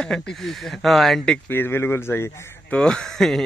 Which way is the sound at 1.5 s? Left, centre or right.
Left.